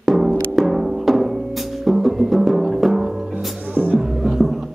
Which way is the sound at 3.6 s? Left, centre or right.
Right.